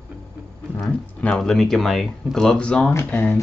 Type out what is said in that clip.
Alright, now let me get my gloves on and